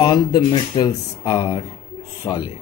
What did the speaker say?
All the metals are solid.